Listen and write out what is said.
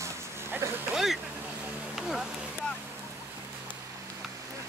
เฮ้ย